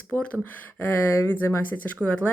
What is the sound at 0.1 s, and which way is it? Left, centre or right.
Speech, centre.